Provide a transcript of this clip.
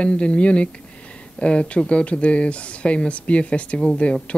In Munich to go to this famous beer festival, the